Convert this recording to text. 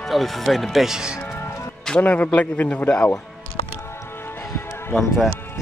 Al die vervelende beestjes. Dan even een plekje vinden voor de ouwe. Want.